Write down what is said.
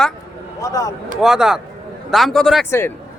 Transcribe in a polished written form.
ও দাঁত। দাম কত রাখছেন?